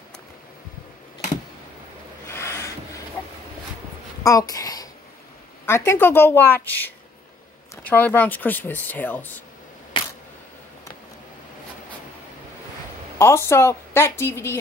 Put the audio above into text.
Okay. I think I'll go watch Charlie Brown's Christmas Tales. Also, that DVD